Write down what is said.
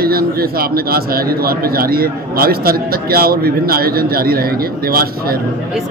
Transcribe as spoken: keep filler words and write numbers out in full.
आयोजन जैसा आपने कहा सयाजी द्वार पे जारी है, बाईस तारीख तक क्या और विभिन्न आयोजन जारी रहेंगे देवास शहर में? इस।